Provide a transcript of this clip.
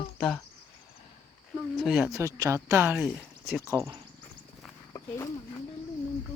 Ta. Txhua yam txhua tsav tag li txiv qaum.